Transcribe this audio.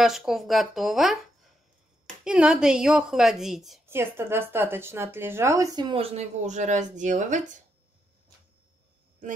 Пирожков готова. И надо ее охладить. Тесто достаточно отлежалось, и можно его уже разделывать. На